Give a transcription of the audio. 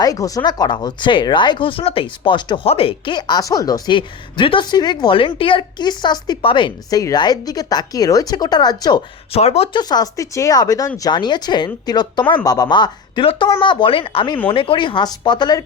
রায় ঘোষণা করা হচ্ছে। রায় ঘোষণাতেই স্পষ্ট হবে কে আসল দোষী। ধৃত সিভিক ভলেন্টিয়ার কি শাস্তি পাবেন, সেই রায়ের দিকে তাকিয়ে রয়েছে গোটা রাজ্য। সর্বোচ্চ শাস্তি চেয়ে আবেদন জানিয়েছেন তিলোত্তমার বাবা মা। তিলোত্তমার মা বলেন, আমি মনে করি হাসপাতালের